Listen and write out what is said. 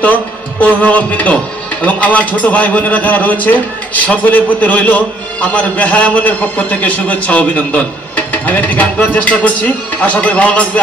অভিভাবকবৃন্দ এবং আমার ছোট ভাই বোনেরা যারা রয়েছে সকলের প্রতি রইল আমার বেহায়ামনের পক্ষ থেকে শুভেচ্ছা অভিনন্দন। আমি একটি গান করার চেষ্টা করছি, আশা করি ভালো লাগবে।